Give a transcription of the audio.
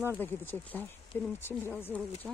Bunlar da gidecekler. Benim için biraz zor olacak.